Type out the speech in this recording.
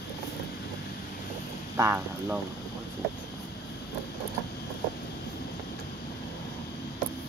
Tàng lông.